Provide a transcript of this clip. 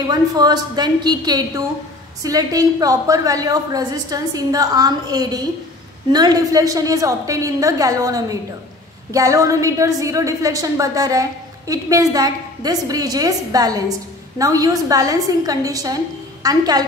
K1 first, then key K2, selecting proper value of resistance in the arm AD. Null deflection is obtained in the galvanometer. Galvanometer zero deflection बता रहा है. It means that this bridge is balanced. Now use balancing condition and calculate.